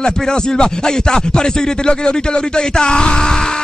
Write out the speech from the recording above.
La espera da Silva, ahí está, parece grito, lo que lo grita, ahí está.